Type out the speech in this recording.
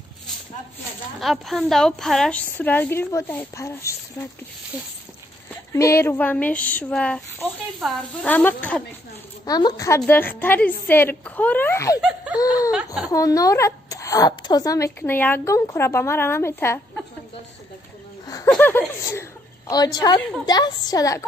Апам дао параш сурат гирифт, бо дай параш сурат гирифтест. Мерува, мешува. Ама қадахтари серкорай. Хонора топ тоза мекуна, ягон кора ба мара намета. Очам даст шада.